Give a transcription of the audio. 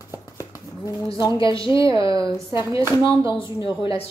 Vous vous engagez sérieusement dans une relation.